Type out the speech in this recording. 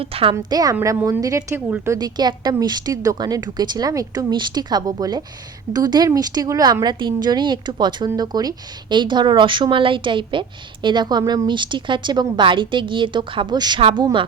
থামতে আমরা মন্দিরের ঠিক উল্টো দিকে একটা মিষ্টির দোকানে ঢুকেছিলাম একটু মিষ্টি খাবো বলে। দুধের মিষ্টিগুলো আমরা তিনজনেই একটু পছন্দ করি, এই ধরো রসমালাই টাইপের। এ দেখো আমরা মিষ্টি খাচ্ছি এবং বাড়িতে গিয়ে তো খাবো সাবু।